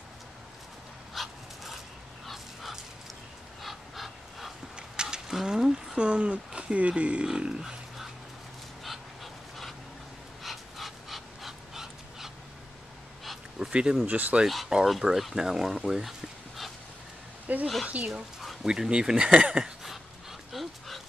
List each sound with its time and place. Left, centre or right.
1.1 s dog: centre
3.6 s a sound: centre
4.7 s mechanisms: centre
5.9 s speech: right
8.8 s dog: centre
13.6 s speech: centre
14.0 s speech: right
14.9 s speech: centre
15.4 s a sound: centre
17.5 s speech: right
18.4 s a sound: centre
18.7 s a sound: centre